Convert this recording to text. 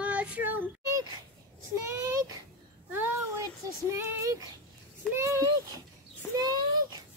Mushroom. Snake, snake. Oh, it's a snake. Snake, snake.